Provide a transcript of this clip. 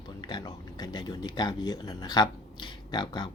ผลการออก1กันยายนที่ 9 เยอะๆนะครับ 9 9